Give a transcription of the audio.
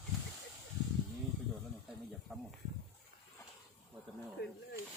นี่ประโยชน์แล้วเนี่ยใครไม่เหยียบซ้ำหมด ว่าจะไม่ออก ขึ้นเลย